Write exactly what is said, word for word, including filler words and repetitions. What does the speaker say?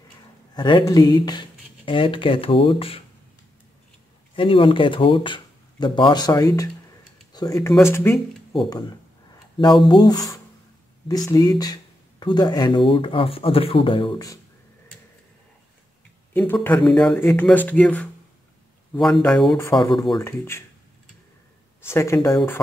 Red lead at cathode, any one cathode, the bar side, so it must be open. Now move this lead to the anode of other two diodes. Input terminal, it must give one diode forward voltage, second diode.